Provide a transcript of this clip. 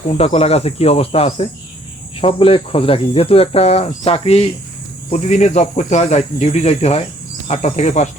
কোনটা কলা গাছে কী অবস্থা আছে, সবগুলো খোঁজ রাখি। যেহেতু একটা চাকরি প্রতিদিনের জব করতে হয়, ডিউটি যাইতে হয় 8টা থেকে 5টা।